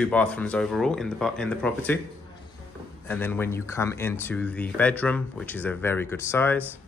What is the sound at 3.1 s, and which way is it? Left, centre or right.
Speech, centre.